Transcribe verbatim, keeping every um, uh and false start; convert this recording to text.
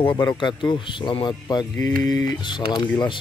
Wabarakatuh. Selamat pagi, salam bilas.